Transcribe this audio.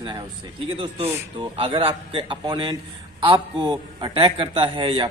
है उससे, ठीक है दोस्तों। तो अगर आपके अपोनेंट आपको अटैक करता है या